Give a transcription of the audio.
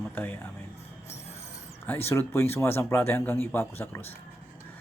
Matay. Amen. Isunod po ing sumasampalataya hanggang ipako sa krus.